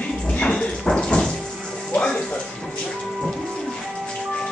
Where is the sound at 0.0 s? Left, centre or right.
Left.